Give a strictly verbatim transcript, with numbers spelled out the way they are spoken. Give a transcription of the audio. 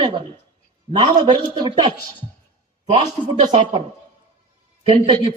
வரல. நாம விரதத்தை விட்டாச்சு. ஃபாஸ்ட் ஃபுட்டை சாப்பிடுறோம். கென்டக்கி.